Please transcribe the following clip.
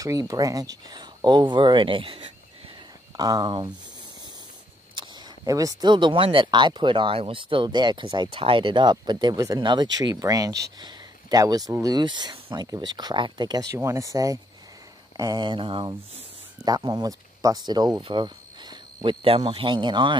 Tree branch over, and it was still the one that I put on was still there because I tied it up, but there was another tree branch that was loose, like it was cracked, I guess you want to say, and that one was busted over with them hanging on.